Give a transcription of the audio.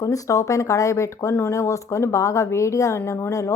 Stove పైన కడాయి పెట్టుకొని నూనె పోసుకొని బాగా వేడిగా ఉన్న నూనెలో.